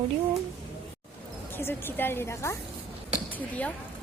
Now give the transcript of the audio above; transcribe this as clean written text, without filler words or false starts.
어려워. 계속 기다리다가 드디어.